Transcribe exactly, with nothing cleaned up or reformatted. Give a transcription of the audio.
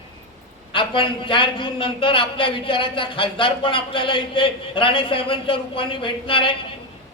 आपण चार जून नंतर आपल्या विचाराचा खासदार पण आपल्याला इथे राणे साहेबांच्या रूपाने भेटणार आहे.